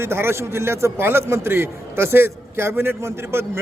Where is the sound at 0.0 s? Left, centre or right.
Right.